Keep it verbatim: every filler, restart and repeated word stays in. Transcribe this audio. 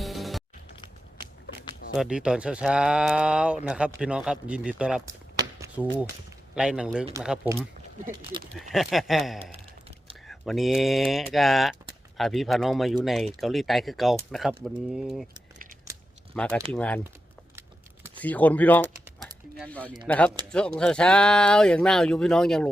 สวัสดีตอนเช้าๆนะครับ พี่น้องครับยินดีต้อนรับ สู่ไร่หนังลึกนะครับ ผม วันนี้ก็ พาพี่พาน้องมาอยู่ในเกาหลีใต้คือเก่านะครับ วันนี้ มากับทีมงาน สี่คนพี่น้อง ทีมงานบ่าวเหนือ นะครับช่วงเช้าๆอย่างหน้าอยู่พี่น้องยัง